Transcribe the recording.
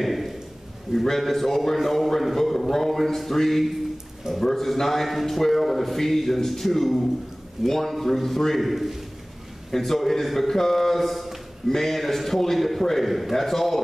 We read this over and over in the book of Romans 3, verses 9 through 12, and Ephesians 2, 1 through 3. And so it is because man is totally depraved. That's all.